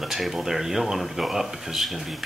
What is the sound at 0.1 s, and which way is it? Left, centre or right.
Speech, centre.